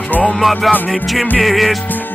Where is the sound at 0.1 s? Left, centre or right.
Left.